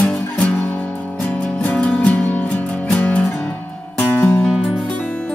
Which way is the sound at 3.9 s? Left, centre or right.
Left.